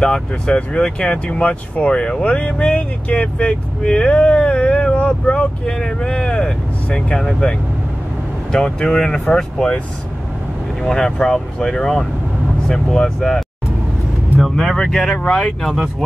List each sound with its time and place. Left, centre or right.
0.0 s speech: centre
5.7 s speech: centre
10.8 s speech: centre
14.4 s speech: centre